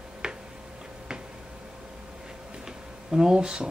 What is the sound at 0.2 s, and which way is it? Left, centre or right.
Tick-tock, centre.